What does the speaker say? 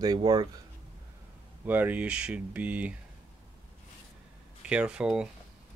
They work, where you should be careful.